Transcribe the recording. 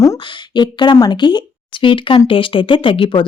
ఎక్కడ మనకి sweet corn taste అయితే తగ్గిపోదు.